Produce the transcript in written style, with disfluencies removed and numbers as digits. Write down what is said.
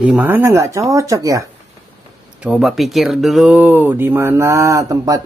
Di mana nggak cocok ya? Coba pikir dulu di mana tempat.